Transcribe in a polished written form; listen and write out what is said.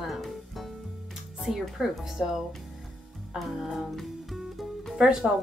see your proof. So first of all,